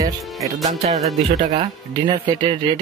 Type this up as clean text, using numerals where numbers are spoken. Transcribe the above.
এটার দাম 4200 টাকা। ডিনার সেটের রেট।